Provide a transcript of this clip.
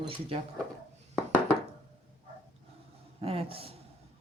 Oluşacak. Evet.